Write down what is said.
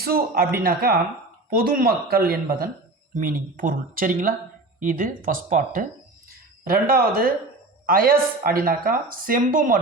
அப்படின்னாக்கா பொதுமக்கள் என்பதன் மீனிங், பொருள். சரிங்களா? இது ஃபஸ்ட் பார்ட்டு. ரெண்டாவது அயஸ் அப்படின்னாக்கா செம்பு.